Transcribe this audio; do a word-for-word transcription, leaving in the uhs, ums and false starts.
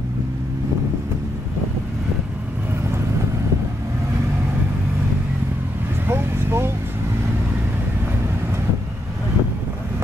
It's Paul's fault.